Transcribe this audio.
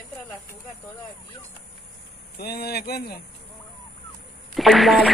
Entra la fuga todavía. ¿Todavía no me encuentran?